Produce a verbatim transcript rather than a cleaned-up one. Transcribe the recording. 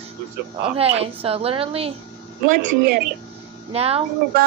Okay, so literally What's yep? Now.